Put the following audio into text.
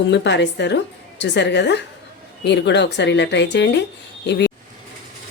ఉమ్మి పారేస్తారు. చూసారు కదా, మీరు కూడా ఒకసారి ఇలా ట్రై చేయండి. ఈ